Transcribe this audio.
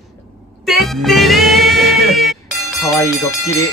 てってれー。かわいいドッキリ。